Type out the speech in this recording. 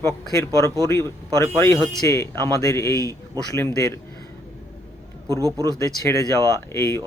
পক্ষের পরে পরেই হচ্ছে আমাদের এই মুসলিমদের পূর্বপুরুষদের ছেড়ে যাওয়া এই।